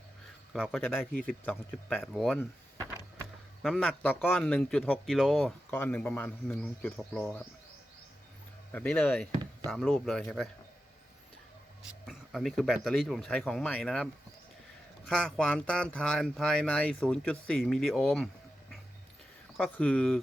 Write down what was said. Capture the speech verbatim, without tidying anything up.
เราก็จะได้ที่ สิบสองจุดแปด โวลต์ น้ำหนักต่อก้อน หนึ่งจุดหก กิโล ก้อนหนึ่งประมาณ หนึ่งจุดหก โลครับ แบบนี้เลย ตามรูปเลยใช่ไหมอันนี้คือแบตเตอรี่ที่ผมใช้ของใหม่นะครับ ค่าความต้านทานภายใน ศูนย์จุดสี่ มิลลิโอห์ม ก็คือ